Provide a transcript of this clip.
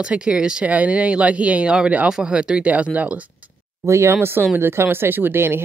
Take care of his child, and it ain't like he ain't already offered her $3,000. But yeah, I'm assuming the conversation with Danny.